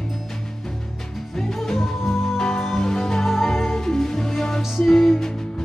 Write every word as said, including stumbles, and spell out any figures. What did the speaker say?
Been a long night in New York City.